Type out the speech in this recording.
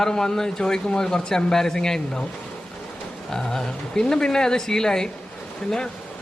വന്ന് ചോദിക്കുമ്പോൾ കുറച്ച് എംബാരസിങ് ആയിട്ടുണ്ടാവും. പിന്നെ പിന്നെ അത് ശീലമായി. പിന്നെ.